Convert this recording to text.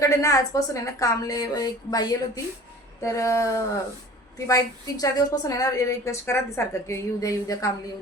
कडे ना आजपासून आहे ना कामले एक बाई येल होती, तर ती बाई 3-4 दिवसपासून आहे ना रिक्वेस्ट करा ती सारखं की येऊ द्या, येऊ द्या कामले, येऊ.